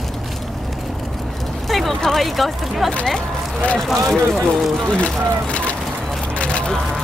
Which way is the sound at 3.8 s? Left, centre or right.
Centre.